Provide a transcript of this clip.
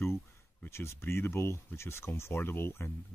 Shoe which is breathable, which is comfortable and